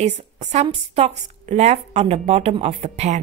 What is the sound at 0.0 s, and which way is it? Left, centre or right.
A woman's voice, centre.